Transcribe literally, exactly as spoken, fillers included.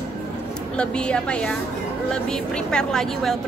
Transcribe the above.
Lebih apa ya? Lebih prepare lagi, well.